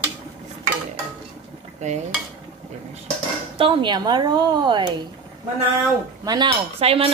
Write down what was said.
Stir. Okay. Finish. Tom yum aroy. มะนาว มะนาวใส่มะ